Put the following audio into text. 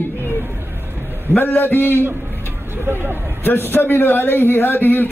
ما الذي تشتمل عليه هذه؟